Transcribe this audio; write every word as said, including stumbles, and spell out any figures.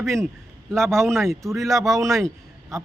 सोयाबीनला भाव नाही, तुरीला भाव नाही.